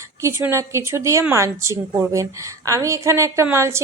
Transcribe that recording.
কিছু না কিছু দিয়ে মালচিং করবেন। আমি এখানে একটা মালচিং।